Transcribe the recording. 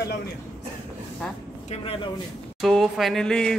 So finally.